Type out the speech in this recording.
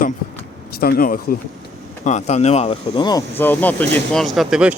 Чи там нема виходу? А, там нема виходу. Ну, заодно тоді, можна сказати, вивчив.